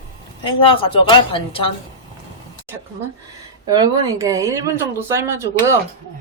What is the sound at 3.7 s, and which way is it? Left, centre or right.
Speech, centre.